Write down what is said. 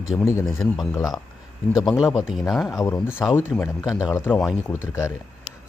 ஜெமினி கணேசன் பங்களா. இந்த பங்களா பார்த்தீங்கன்னா அவர் வந்து சாவித்ரி மேடமுக்கு அந்த காலத்தில் வாங்கி கொடுத்துருக்காரு.